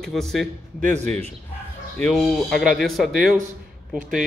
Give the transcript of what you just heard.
Que você deseja. Eu agradeço a Deus por ter